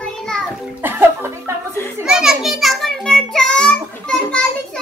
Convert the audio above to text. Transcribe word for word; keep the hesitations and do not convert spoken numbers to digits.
Pakita mo sino si May nakita ko ng bird dyan! Galing sa